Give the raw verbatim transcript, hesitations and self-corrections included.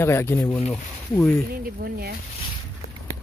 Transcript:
Kayak gini, Bun. Wih. Ini di Bun ya.